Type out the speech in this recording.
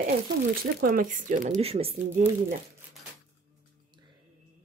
En son bunun içine koymak istiyorum. Yani düşmesin diye yine.